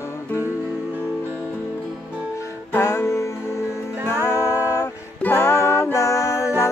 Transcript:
You. And la la la.